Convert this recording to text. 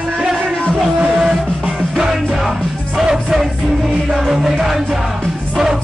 Ganja, smoke sensimila, monte ganja. Smoke.